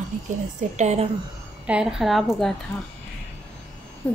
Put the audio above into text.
की वजह से टायर ख़राब हो गया था।